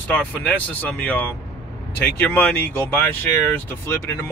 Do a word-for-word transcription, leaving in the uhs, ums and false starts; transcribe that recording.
Start finessing some of y'all. Take your money, go buy shares to flip it in the